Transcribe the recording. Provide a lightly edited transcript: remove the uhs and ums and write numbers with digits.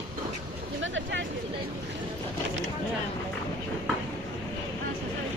你们的战士。